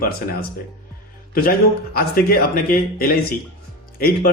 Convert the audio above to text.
আসবে। তো যাই হোক, আজ থেকে আপনাকে এলআইসি 8।